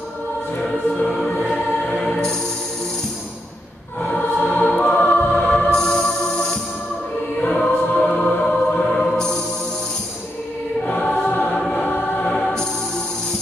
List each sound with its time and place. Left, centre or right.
0.6 s choir: left
1.3 s music: centre
4.2 s choir: left
4.6 s music: centre
4.9 s choir: left
5.7 s music: centre
7.4 s choir: left
8.2 s music: centre
10.9 s choir: left
12.3 s music: centre